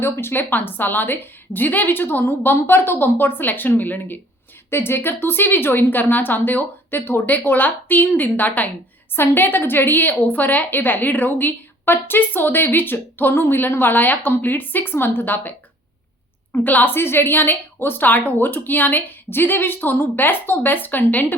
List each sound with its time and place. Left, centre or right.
0.0 s a woman's voice: left